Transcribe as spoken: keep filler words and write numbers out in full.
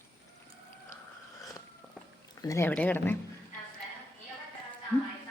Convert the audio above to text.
ഇന്നലെ എവിടെയാണ് കിടന്നേ?